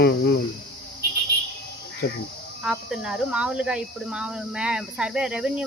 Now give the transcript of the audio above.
చెప్పండి. ఆపుతున్నారు. మామూలుగా ఇప్పుడు సర్వే రెవెన్యూ.